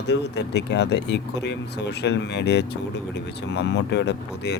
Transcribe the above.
പതിവ് തെറ്റിക്കാതെ ഇക്കുറിയും സോഷ്യൽ മീഡിയയെ ചൂടുപിടിപ്പിച്ച് മമ്മൂട്ടിയുടെ പുതിയ.